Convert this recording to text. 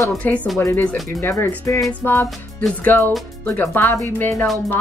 Little taste of what it is. If you've never experienced mob, just go look at Bobby Minnow,